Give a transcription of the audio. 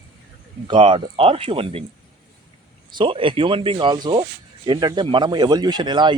God or human being. So a human being also ఏంటంటే మనము evolution ఎలా.